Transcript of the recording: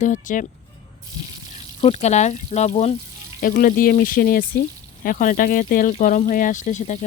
হচ্ছে food colour, লবণ এগুলো দিয়ে মিশিয়ে নিয়েছি। এখন এটাকে তেল গরম হয়ে আসলে সেটাকে।